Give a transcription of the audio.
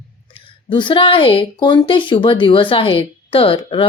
दुसरा आहे, कोणते शुभ दिवस आहेत? तर